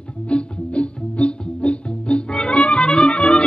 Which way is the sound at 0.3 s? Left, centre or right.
Left.